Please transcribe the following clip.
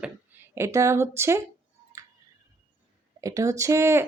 এটা হচ্ছে।